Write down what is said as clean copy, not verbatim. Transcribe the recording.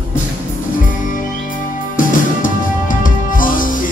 (no speech)